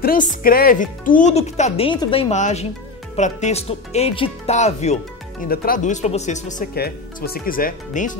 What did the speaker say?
Transcreve tudo que está dentro da imagem para texto editável. Ainda traduz para você se você quer, se você quiser, dentro.